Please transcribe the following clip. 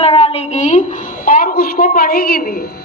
लगा लेगी और उसको पढ़ेगी भी।